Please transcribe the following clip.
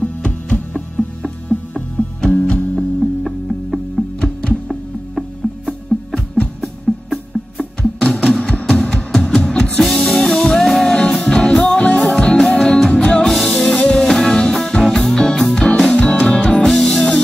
Taking away the moment.